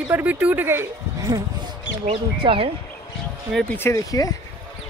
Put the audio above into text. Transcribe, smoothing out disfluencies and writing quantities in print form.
पर भी टूट गई। ये बहुत ऊंचा है, मेरे पीछे देखिए।